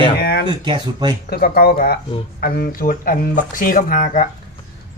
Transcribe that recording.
แม่น คือแกะสูตรไป คือเก่าๆกะ อันสูตรอันบักซีกับหากะ